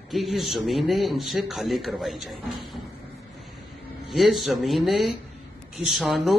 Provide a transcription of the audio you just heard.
कि ये जमीनें इनसे खाली करवाई जाएंगी। ये जमीनें किसानों।